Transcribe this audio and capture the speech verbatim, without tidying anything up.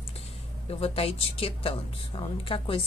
Eu vou tá etiquetando. A única coisa